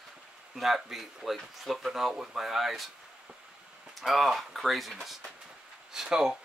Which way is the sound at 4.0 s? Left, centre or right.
Centre.